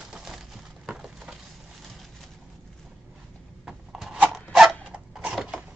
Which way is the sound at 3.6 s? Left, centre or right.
Centre.